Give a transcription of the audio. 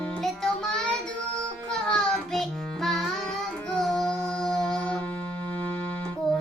তোমার দুঃখ হবে মাগো।